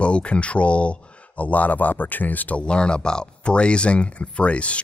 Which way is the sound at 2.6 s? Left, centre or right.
Centre.